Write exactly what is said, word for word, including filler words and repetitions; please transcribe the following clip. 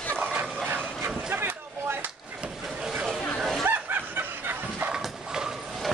Come here, little boy.